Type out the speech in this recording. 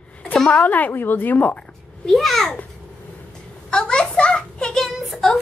Tomorrow night we will do more. We have Alyssa Higgins.